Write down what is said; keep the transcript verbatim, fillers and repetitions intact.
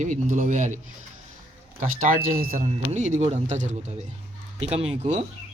ఇందులో వేయాలి. ఇక స్టార్ట్ చేసేసారనుకోండి, ఇది కూడా అంతా జరుగుతుంది. ఇక మీకు.